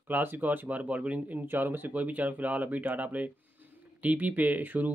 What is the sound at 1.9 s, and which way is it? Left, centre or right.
Speech, right.